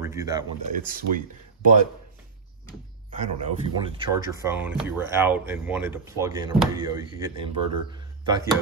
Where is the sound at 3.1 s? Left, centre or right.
Centre.